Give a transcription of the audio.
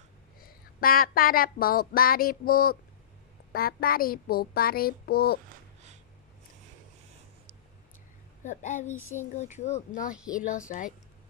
Ba ba da bo ba di bo ba ba di bo ba di bo. But every single troop, not healers, right?